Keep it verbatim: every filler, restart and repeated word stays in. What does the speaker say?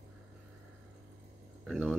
No.